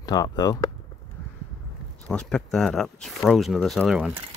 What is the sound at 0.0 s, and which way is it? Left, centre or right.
Speech, centre.